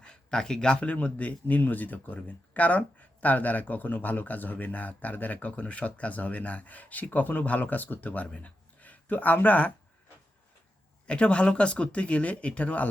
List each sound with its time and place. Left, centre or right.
0.0 s speech: centre; by 9.7 s left
11.0 s speech: left